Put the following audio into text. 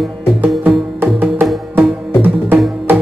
(no speech)